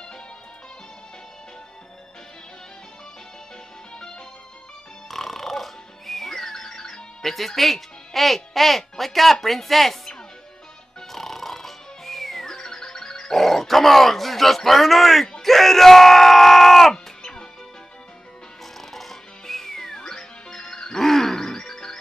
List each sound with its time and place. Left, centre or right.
3.9 s music: centre
5.0 s music: centre
7.2 s speech: centre
11.0 s music: centre
15.4 s screaming: centre
17.2 s music: centre
18.9 s music: centre